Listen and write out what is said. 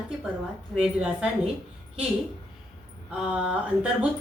पर्वात वेदव्यासांनी ही अंतर्भूत.